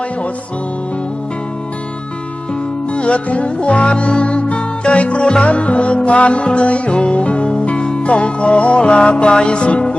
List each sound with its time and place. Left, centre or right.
2.9 s music: left